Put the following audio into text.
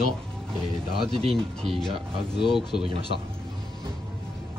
の、ダージリンティーが数多く届きました。